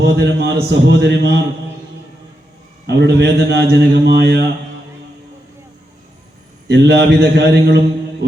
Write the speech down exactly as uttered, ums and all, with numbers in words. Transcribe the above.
സഹോദരന്മാർ, സഹോദരിമാർ, അവരുടെ വേദനാജനകമായ എല്ലാവിധ കാര്യങ്ങളും.